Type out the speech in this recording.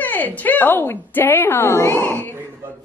Two. Oh, damn. Three.